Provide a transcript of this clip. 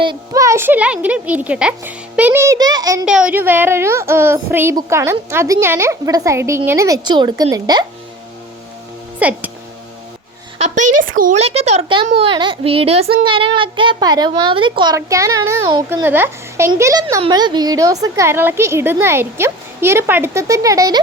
ഇപ്പോൾ ആവശ്യമില്ല, എങ്കിലും ഇരിക്കട്ടെ. പിന്നെ ഇത് എന്റെ ഒരു വേറൊരു ഫ്രീ ബുക്കാണ്. അത് ഞാൻ ഇവിടെ സൈഡിൽ ഇങ്ങനെ വെച്ച് കൊടുക്കുന്നുണ്ട്. സെറ്റ്. അപ്പോൾ ഇനി സ്കൂളൊക്കെ തുറക്കാൻ പോവാണ്. വീഡിയോസും കാര്യങ്ങളൊക്കെ പരമാവധി കുറയ്ക്കാനാണ് നോക്കുന്നത്. എങ്കിലും നമ്മൾ വീഡിയോസും കാര്യങ്ങളൊക്കെ ഇടുന്നതായിരിക്കും. ഈ ഒരു പഠിത്തത്തിന്റെ ഇടയിൽ.